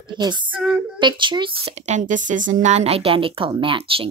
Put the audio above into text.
his pictures, and this is non-identical matching.